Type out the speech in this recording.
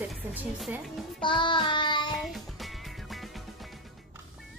Tips and 2 cents. Bye.